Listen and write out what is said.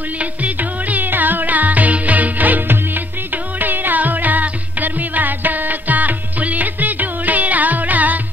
ښکلي سرې جوړې راوړه، ښکلي سرې جوړې راوړه، زر مې واده کا ښکلي سرې جوړې راوړه.